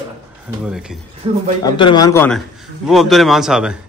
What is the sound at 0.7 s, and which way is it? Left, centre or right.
Speech, centre.